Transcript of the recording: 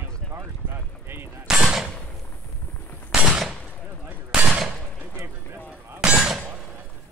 The target's about 89. Doesn't make it real. They gave her message when I was watching.